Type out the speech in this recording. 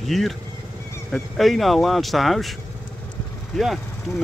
Hier, het één na laatste huis. Ja, toen.